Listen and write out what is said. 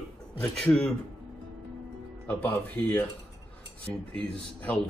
The tube above here is held